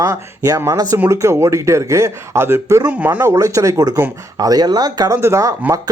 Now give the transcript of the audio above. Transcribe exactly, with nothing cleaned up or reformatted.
என் மனசு முழுக்க ஓடிக்கிட்டே இருக்கு. அது பெரும் மன உளைச்சலை கொடுக்கும். அதையெல்லாம் கடந்து தான் மக்கள்.